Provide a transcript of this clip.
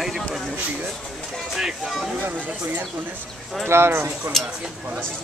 Aire para amortiguar. ¿Cuándo íbamos a soñar con eso? Claro. Sí, con la.